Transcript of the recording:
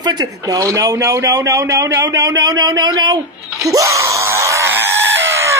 No, no, no, no, no, no, no, no, no, no, no, no.